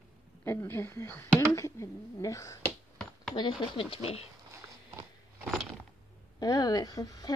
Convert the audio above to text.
And here's this thing, and this. What is this meant to be? Oh, it's a